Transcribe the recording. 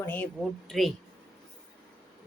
போற்றி.